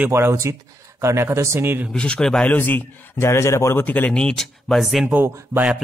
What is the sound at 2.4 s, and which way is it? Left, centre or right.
A man's voice, left.